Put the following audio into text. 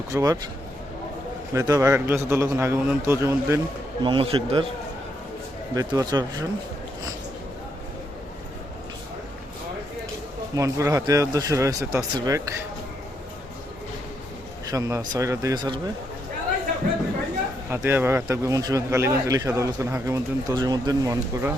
শুক্রবার। বেতুয়া বাঘাটগুলো দৌলতখান হাকিমুদ্দিন তজুমুদ্দিন মঙ্গল শিকদার বেতুয়া চরফ্যাশন। মনপুর হাতিয়ার উদ্দেশ্যে রয়েছে তাসির ব্যাগ, সন্ধ্যা 6টার দিকে ছাড়বে। হাতিয়া বাঘাট থাকবে মুন্সিগঞ্জ কালীগঞ্জ ইলিশা দৌলতখান হাকিমুদ্দিন তজুমুদ্দিন মনপুরা।